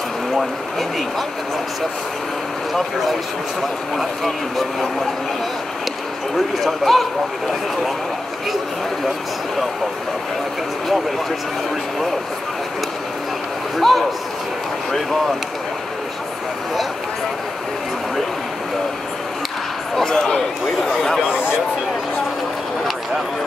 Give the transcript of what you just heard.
In one inning. Top hitter only three triples one game, let alone one inning. Well, we were just talking about just warming up. No, but it takes three throws. Three throws. Rave on. Yeah. You're raving about it. Waited on that one.